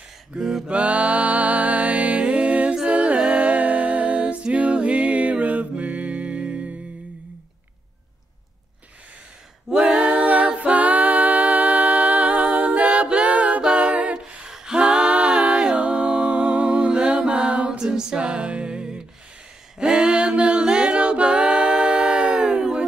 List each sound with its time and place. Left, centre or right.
0.4 s mantra: centre
0.7 s music: right
9.7 s a capella: right
10.6 s music: right
13.6 s a capella: right
17.6 s music: centre
19.8 s a capella: right